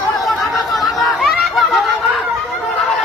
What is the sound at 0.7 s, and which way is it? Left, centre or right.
Chatter, centre.